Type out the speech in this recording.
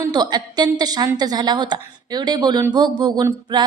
तो अत्यंत शांत झाला होता. एवढे बोलून भोग भोगून.